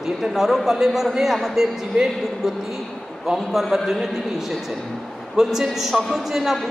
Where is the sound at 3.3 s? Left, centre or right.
Centre.